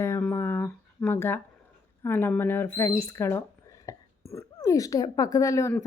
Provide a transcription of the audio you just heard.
ಮಗ, ನಮ್ಮ ಮನೆಯವ್ರ ಫ್ರೆಂಡ್ಸ್ಗಳು ಇಷ್ಟೇ. ಪಕ್ಕದಲ್ಲಿ ಒಂದು.